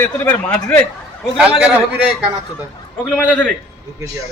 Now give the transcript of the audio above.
এত এবার মাছ রে, ওগুলো মাছ আছে রে। কালকে হবি রে কানা চোদা। ওগুলো মাছ আছে রে। 2 কেজি।